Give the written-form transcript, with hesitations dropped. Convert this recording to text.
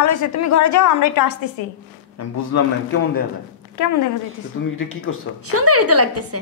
ভালো হয়েছে, তুমি ঘরে যাও, আমরা একটু আসতেছি। আমি বুঝলাম না কেমন দেখা যায়। কেমন দেখা যাইতেছে? তুমি এটা কি করছো? সুন্দরই তো লাগতেছে।